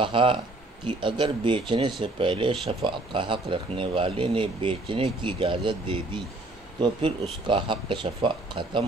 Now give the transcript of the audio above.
कहा कि अगर बेचने से पहले शफ़ा का हक़ रखने वाले ने बेचने की इजाज़त दे दी तो फिर उसका हक़ शफ़ा ख़त्म।